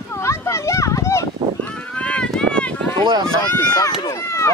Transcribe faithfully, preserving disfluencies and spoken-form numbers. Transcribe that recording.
Antalya hadi. Sol ayağın sakin, sakin ol.